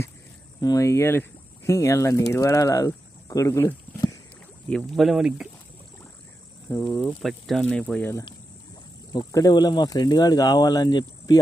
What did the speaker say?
మొయ్యాలు ఇలా నీరు పడాలి కొడుకులు ఎవ్వరు మరి. ఓ పట్టాన్ని అయిపోయాల. ఒక్కటే వల్ల మా ఫ్రెండ్ గాడు కావాలని చెప్పి.